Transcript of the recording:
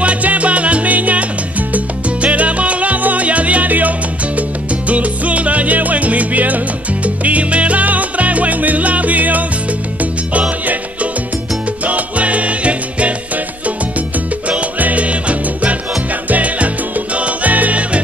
Guache para las niñas, el amor lo doy a diario. Dulzura llevo en mi piel y me la traigo en mis labios. Oye tú, no juegues, que eso es un problema. Jugar con candela tú no debes.